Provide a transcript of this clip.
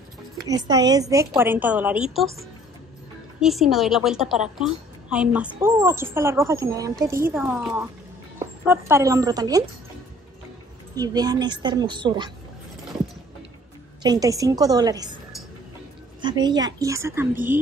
Esta es de 40 dolaritos. Y si me doy la vuelta para acá, hay más. Aquí está la roja que me habían pedido. Va para el hombro también. Y vean esta hermosura. 35 dólares. Está bella. Y esa también.